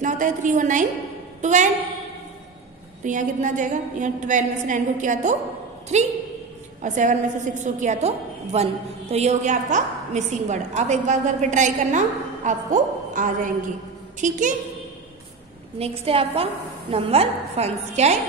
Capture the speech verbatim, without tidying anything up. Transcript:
कितना होता है? थ्री और नाइन ट्वेल्व। तो यहाँ कितना जाएगा? यहाँ ट्वेल्व में से नाइन को किया तो थ्री और सेवन में से सिक्स को किया तो वन। तो ये हो गया आपका मिसिंग वर्ड। आप एक बार घर पे ट्राई करना, आपको आ जाएंगे। ठीक है, नेक्स्ट है आपका नंबर फंस। क्या है?